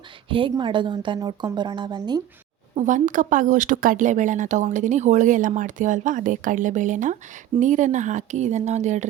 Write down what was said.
ಹೇಗೆ ಮಾಡೋದು ಅಂತ ನೋಡ್ಕೊಂಬರೋಣ ಬನ್ನಿ. 1 ಕಪ್ ಆಗುವಷ್ಟು ಕಡಲೆಬೇಳೆನ ತೊಗೊಂಡಿದ್ದೀನಿ. ಹೋಳಿಗೆ ಎಲ್ಲ ಮಾಡ್ತೀವಲ್ವ, ಅದೇ ಕಡಲೆಬೇಳೆನ ನೀರನ್ನು ಹಾಕಿ ಇದನ್ನು ಒಂದೆರಡು.